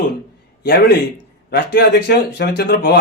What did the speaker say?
यावेळी राष्ट्रीय अध्यक्ष शरदचंद्र पवार.